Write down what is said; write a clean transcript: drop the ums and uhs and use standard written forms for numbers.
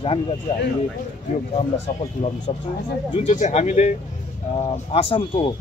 जहाँनिर चाहिँ हामीले यो कामलाई सफल तुल्याउन सक्छौँ, जुन चाहिँ हामीले आसामको।